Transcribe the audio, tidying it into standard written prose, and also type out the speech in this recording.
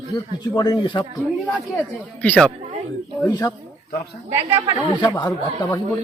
কিছু পড়েনি সাপ তো। কি সাপ? ওই সাপ, ওই সাপ আর একটা বাকি পড়ে।